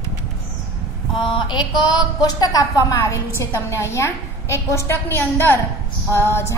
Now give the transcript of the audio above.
એક કોષ્ટક આપવામાં આવેલું છે તમને અહીંયા. એ કોષ્ટકની અંદર.